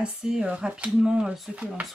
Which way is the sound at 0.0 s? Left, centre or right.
Centre.